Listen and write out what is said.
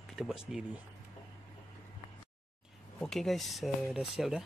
Kita buat sendiri. Ok guys, dah siap dah.